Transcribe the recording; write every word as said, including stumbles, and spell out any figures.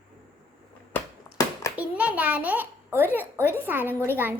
പിന്നെ ഞാൻ ഒരു ഒരു സാധനം കൂടി കാണിച്ചു.